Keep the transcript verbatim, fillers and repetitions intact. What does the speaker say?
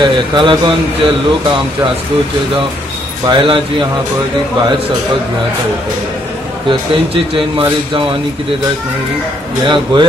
हेका लागून जे लोक आमचे आस्कोचे जावं बायलां जी आहा पळय ती भायर सरपाक भियेता. तेंची चेन मारीत जावं आनी कितें जायत म्हणून ह्या गोंया.